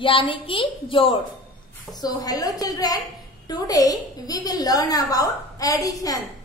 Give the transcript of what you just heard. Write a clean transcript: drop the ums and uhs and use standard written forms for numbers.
यानी कि जोड़। So hello children, today we will learn about addition.